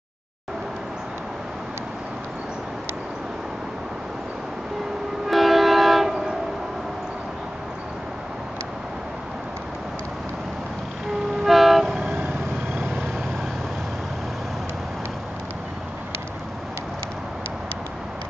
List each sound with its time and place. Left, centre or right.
5.3 s train: centre
11.4 s train: centre
12.1 s vehicle: right